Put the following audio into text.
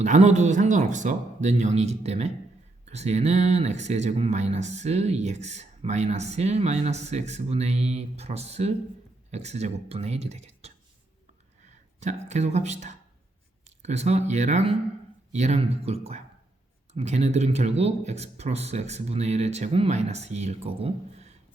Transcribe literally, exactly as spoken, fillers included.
나눠도 상관없어. 는 영이기 때문에. 그래서 얘는 x의 제곱 마이너스 이엑스 마이너스 일 마이너스 x분의 이 플러스 x제곱분의 일이 되겠죠. 자, 계속 합시다. 그래서 얘랑 얘랑 묶을 거야. 그럼 걔네들은 결국 x 플러스 x분의 일의 제곱 마이너스 이일 거고.